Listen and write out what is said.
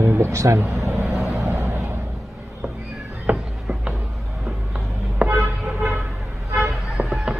Buksan.